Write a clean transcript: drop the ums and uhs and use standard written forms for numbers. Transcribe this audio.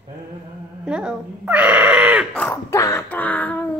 No.